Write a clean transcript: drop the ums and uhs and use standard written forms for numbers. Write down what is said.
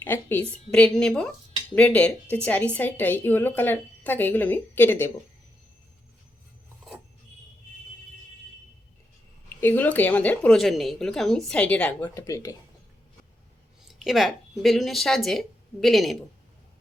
এক piece bread নেব। ব্রেডের যে চারি সাইডটায় ইয়েলো কালার থাকে, এগুলো আমি কেটে দেব। এগুলোকে আমাদের প্রয়োজন নেই, এগুলোকে আমি সাইডে রাখবো একটা প্লেটে। এবার বেলুনের সাহায্যে বেলে নেব।